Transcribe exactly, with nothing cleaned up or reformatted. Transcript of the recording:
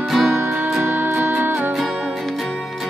(no speech)